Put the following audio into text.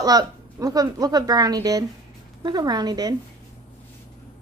Look what Brownie did. Look what Brownie did.